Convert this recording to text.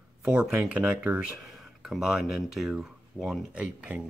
4-pin connectors combined into one 8-pin.